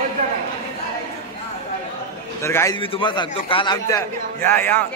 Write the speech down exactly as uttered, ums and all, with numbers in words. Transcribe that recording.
तर गाईज, मी तुम्हाला सांगतो, काल आमच्या या या.